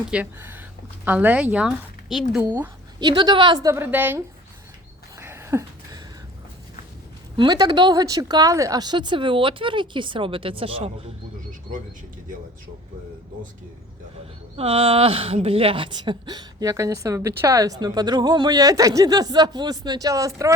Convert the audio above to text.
Але я іду. Іду до вас, добрий день. Ми так довго чекали. А що це ви отвір якийсь робите? Це що? Ну да, Ну тут буду же ж кровельщики делать, чтобы доски тягали. А, блядь. Я, конечно, вибачаюсь, но по-другому я это не назову. Сначала.